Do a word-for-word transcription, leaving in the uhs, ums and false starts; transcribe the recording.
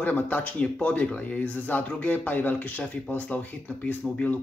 Tačnije pobjegla je iz zadruge, pa je veliki šef i poslao hitno pismo u Bijelu.